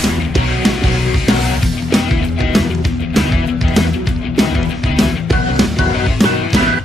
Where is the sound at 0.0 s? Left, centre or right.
Centre.